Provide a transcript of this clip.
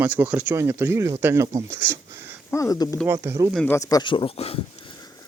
Громадського харчування, торгівлі, готельного комплексу. Мали добудувати грудень 21 року.